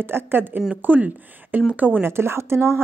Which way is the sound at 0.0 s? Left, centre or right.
Right.